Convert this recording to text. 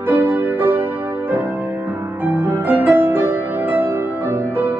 (no speech)